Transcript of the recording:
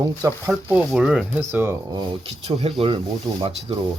용자 8법을 해서 기초 획을 모두 마치도록.